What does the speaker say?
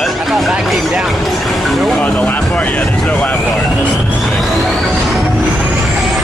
I thought that came down. The lap bar? Yeah, there's no lap bar.